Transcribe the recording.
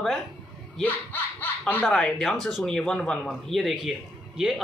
है ये अंदर आए, ध्यान से सुनिए, 1 1 1, ये देखिए ये।